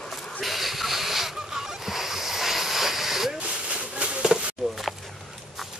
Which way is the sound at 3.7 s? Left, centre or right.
Right.